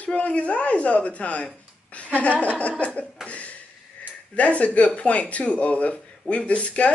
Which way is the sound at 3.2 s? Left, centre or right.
Left.